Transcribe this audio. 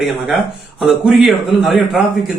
அந்த குறுகிய இடத்துல நிறைய டிராபிக்.